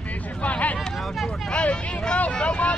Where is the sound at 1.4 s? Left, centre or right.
Left.